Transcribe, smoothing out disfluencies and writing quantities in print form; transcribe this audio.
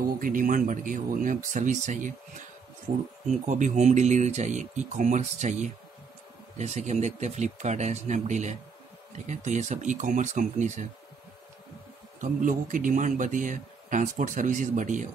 लोगों की डिमांड बढ़ गई है, उन्हें अब सर्विस चाहिए, फूड उनको अभी होम डिलीवरी चाहिए, ई कॉमर्स चाहिए। जैसे कि हम देखते हैं फ्लिपकार्ट है, स्नैपडील है, ठीक है, तो ये सब e commerce companies है। तो अब लोगों की डिमांड बढ़ी है, ट्रांसपोर्ट सर्विसेज बढ़ी है।